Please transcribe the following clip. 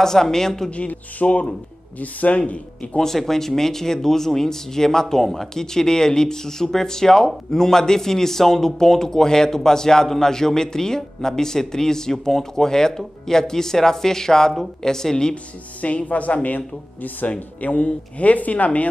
Vazamento de soro, de sangue e, consequentemente, reduz o índice de hematoma. Aqui tirei a elipse superficial, numa definição do ponto correto baseado na geometria, na bissetriz e o ponto correto, e aqui será fechado essa elipse sem vazamento de sangue. É um refinamento.